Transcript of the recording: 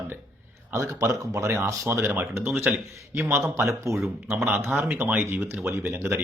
അതൊക്കെ പലർക്കും വളരെ ആസ്വാദകരമായിട്ടുണ്ട്. എന്തെന്ന് വെച്ചാൽ ഈ മതം പലപ്പോഴും നമ്മുടെ അധാർമികമായ ജീവിതത്തിന് വലിയ വിലങ്ങുതടി.